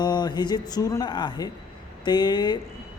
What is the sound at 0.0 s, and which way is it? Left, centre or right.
Speech, centre.